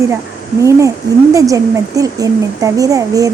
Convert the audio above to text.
மீனு, இந்த ஜென்மத்தில் என்னை தவிர வேறு.